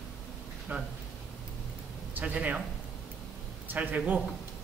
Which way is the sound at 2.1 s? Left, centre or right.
Centre.